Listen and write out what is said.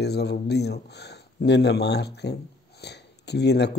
Pesaro Urbino nelle Marche, che viene.